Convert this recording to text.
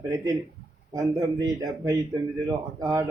ప్రతిని 1979లో academy.